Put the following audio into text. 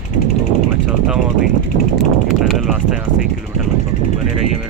तो मैं चलता हूँ अभी, पैदल रास्ता यहाँ से 1 किलोमीटर लगभग। बने रहिए मेरे।